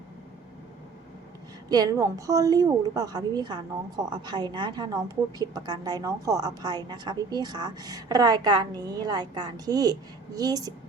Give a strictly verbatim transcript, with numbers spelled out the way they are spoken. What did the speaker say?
เหรียญหลวงพ่อลิ่วหรือเปล่าคะพี่ๆคะน้องขออภัยนะ ถ้าน้องพูดผิดประการใดน้องขออภัยนะคะพี่ๆคะรายการนี้รายการที่ ยี่สิบ